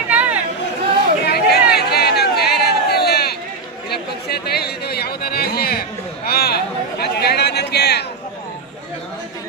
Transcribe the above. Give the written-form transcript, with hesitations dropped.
ಯಾಕೆಂತಂದ್ರೆ ನಾವು ಬೇರೆ ಇಲ್ಲ, ಪಕ್ಷ ಇದು ಯಾವ್ದಾರ ಆಗ್ಲಿ, ಅದು ಬೇಡ ನಮ್ಗೆ.